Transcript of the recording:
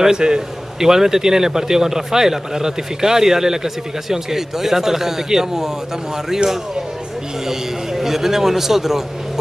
Igualmente tienen el partido con Rafaela para ratificar y darle la clasificación que tanto la gente quiere. Estamos arriba y dependemos de nosotros.